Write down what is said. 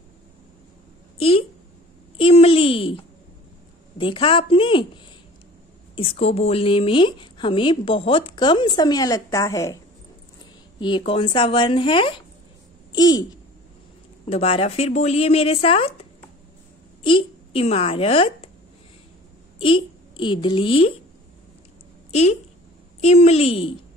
ई इमली। देखा आपने, इसको बोलने में हमें बहुत कम समय लगता है। ये कौन सा वर्ण है? ई। दोबारा फिर बोलिए मेरे साथ। ई इमारत, ई इडली, ई इमली।